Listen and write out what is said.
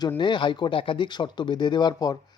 জন্যে হাইকোর্ট একাধিক শর্ত বেঁধে দেওয়ার পর।